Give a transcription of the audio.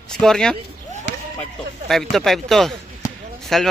Score niya? 5-2. 5-2, 5-2. Salva.